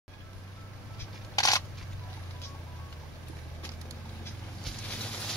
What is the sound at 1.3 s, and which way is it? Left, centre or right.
Single-lens reflex camera, left.